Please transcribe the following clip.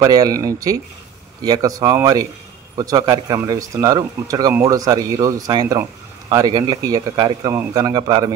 పర్యాల నుంచి ఈ యొక్క స్వామివారి ఉత్సవ కార్యక్రమం నిర్వహిస్తున్నారు. ముచ్చటగా మూడోసారి ఈరోజు సాయంత్రం 6 గంటలకి ఈ యొక్క కార్యక్రమం ఘనంగా ప్రారంభించారు.